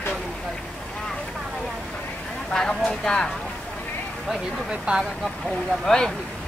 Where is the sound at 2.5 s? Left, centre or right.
Centre.